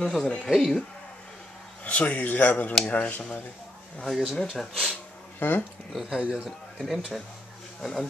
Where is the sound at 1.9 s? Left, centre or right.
Left.